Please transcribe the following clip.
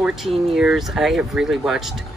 14 years, I have really watched